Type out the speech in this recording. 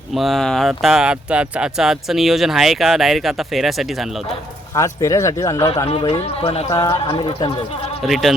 मग आता आजचं नियोजन आहे का डायरेक्ट आता फेऱ्यासाठीच आणला होता? आज फेऱ्यासाठीच आणला होता आम्ही बैल, पण आता आम्ही रिटर्न जाऊ. रिटर्न.